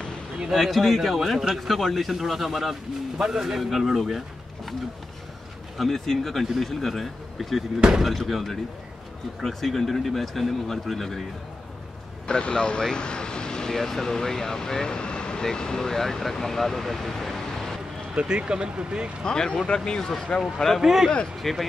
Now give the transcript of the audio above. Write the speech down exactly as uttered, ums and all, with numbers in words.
Actually क्या हुआ ना, ट्रक्स का कोऑर्डिनेशन थोड़ा सा हमारा गड़बड़ हो गया। हम ये सीन का कंटिन्यूशन कर रहे हैं, पिछले सीन का कर चुके हैं ऑलरेडी, तो ट्रक्स की कंटिन्यूटी मैच करने में हमारी थोड़ी लग रही है। ट्रक लाओ भाई, रिहर्सल हो गई यहाँ पे, देख लो यार, ट्रक मंगा लो जल्दी से। प्रतीक कमल, प्रतीक। हाँ? यार वो ट्रक नहीं यूज हो सकता, वो खड़ा है, वो छह।